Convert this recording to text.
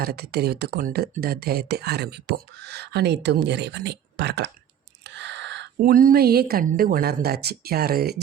தெரிவித்துக் கொண்டு இந்த அத்தியாயத்தை ஆரம்பிப்போம். அனைத்தும் இறைவனை பார்க்கலாம். உண்மையே கண்டு உணர்ந்தாச்சு. யார்?